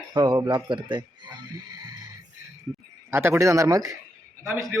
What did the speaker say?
हो, ब्लॉग करतोय. आता कुठे जाणार मग? आता आम्ही श्री.